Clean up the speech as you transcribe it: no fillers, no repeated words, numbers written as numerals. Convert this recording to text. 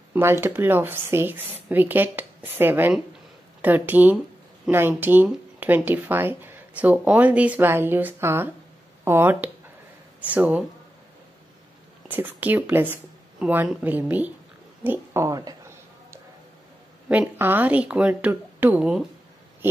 Multiple of 6, we get 7, 13, 19, 25. So all these values are odd. So 6 cube plus 1 will be the odd. When r equal to 2,